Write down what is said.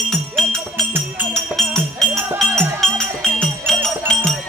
ஏற்பட்ட துரியோதனன்.